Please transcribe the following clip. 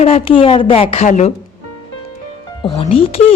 কে আর দেখালো। অনেকে।